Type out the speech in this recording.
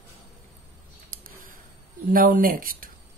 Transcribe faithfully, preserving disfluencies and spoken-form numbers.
Now next.